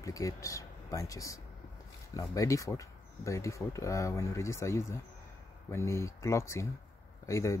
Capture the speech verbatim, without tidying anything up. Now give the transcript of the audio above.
Duplicate punches. Now by default, by default, uh, when you register a user, when he clocks in, either.